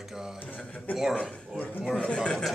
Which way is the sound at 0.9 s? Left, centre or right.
Left.